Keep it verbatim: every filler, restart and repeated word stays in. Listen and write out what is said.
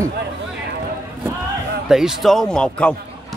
Tỷ số một không.